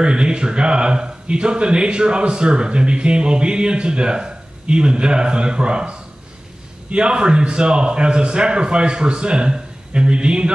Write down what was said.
Nature God, he took the nature of a servant and became obedient to death, even death on a cross. He offered himself as a sacrifice for sin and redeemed